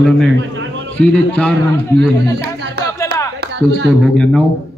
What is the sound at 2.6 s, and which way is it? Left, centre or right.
Music, right.